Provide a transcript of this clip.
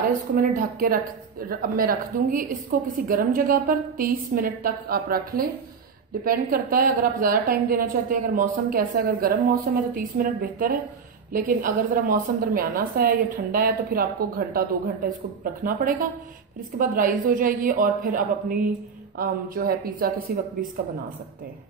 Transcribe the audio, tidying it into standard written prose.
इसको मैंने ढक के अब मैं रख दूंगी इसको किसी गर्म जगह पर। 30 मिनट तक आप रख लें, डिपेंड करता है अगर आप ज़्यादा टाइम देना चाहते हैं, अगर मौसम कैसा है, अगर गर्म मौसम है तो 30 मिनट बेहतर है, लेकिन अगर ज़रा मौसम दरमियाना सा है या ठंडा है तो फिर आपको घंटा 2 घंटा इसको रखना पड़ेगा। फिर इसके बाद राइज हो जाएगी और फिर आप अपनी जो है पिज़्ज़ा किसी वक्त भी इसका बना सकते हैं।